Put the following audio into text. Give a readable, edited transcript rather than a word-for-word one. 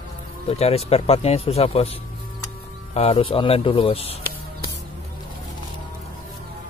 Untuk cari spare partnya susah bos, harus online dulu bos.